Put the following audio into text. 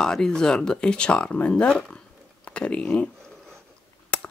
Charizard e Charmander, carini.